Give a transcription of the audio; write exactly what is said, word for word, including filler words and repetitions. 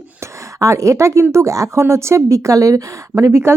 আর এটা কিন্তু এখন হচ্ছে বিকালের, মানে বিকাল।